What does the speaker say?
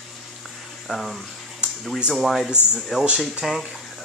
The reason why this is an L-shaped tank,